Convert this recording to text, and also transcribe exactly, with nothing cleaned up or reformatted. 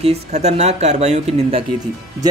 की खतरनाक कार्रवाइयों की निंदा की थी।